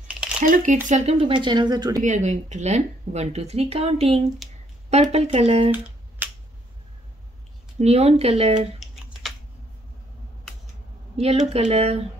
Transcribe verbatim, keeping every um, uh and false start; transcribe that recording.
Hello kids, welcome to my channel. So today we are going to learn one two three counting. Purple color, neon color, yellow color.